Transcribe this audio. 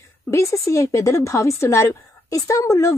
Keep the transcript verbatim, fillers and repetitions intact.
BCCI పెద్దలు భావిస్తున్నారు. ఇస్తాంబుల్లో.